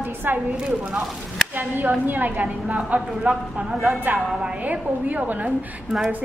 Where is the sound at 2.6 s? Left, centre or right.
Centre.